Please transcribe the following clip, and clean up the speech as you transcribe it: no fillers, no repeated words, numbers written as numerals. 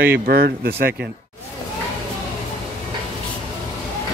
Byrd II.